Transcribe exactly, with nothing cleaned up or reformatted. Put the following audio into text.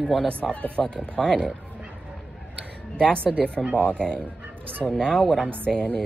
Want us off the fucking planet. That's a different ball game. So now what I'm saying is,